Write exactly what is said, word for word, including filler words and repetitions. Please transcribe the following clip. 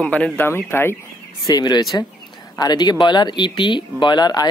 কোম্পানির দামই প্রায় সেম রয়েছে। আর এদিকে broiler E P, broiler I.